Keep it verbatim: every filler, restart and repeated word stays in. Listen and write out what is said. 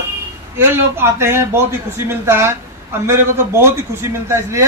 ये लोग आते हैं, बहुत ही खुशी मिलता है और मेरे को तो बहुत ही खुशी मिलता है, इसलिए।